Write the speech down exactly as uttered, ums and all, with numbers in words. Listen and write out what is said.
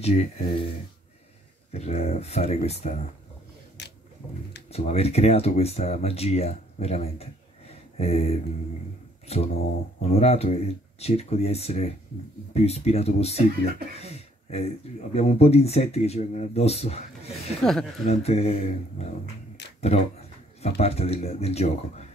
Eh, per fare questa, insomma, aver creato questa magia veramente. Eh, sono onorato e cerco di essere il più ispirato possibile. Eh, abbiamo un po' di insetti che ci vengono addosso durante, no, però fa parte del, del gioco.